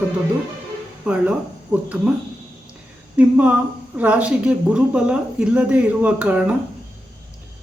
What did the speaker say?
ಬಹಳ ಉತ್ತಮ. ನಿಮ್ಮ ರಾಶಿಗೆ ಗುರುಬಲ ಇಲ್ಲದೇ ಇರುವ ಕಾರಣ.